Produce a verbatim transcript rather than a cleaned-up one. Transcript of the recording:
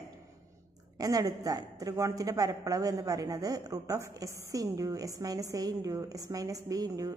എന്നെടുത്താൽ ത്രികോണത്തിന്റെ പരപ്പളവ് എന്ന് പറയുന്നത് root of S into S minus A into S minus B into.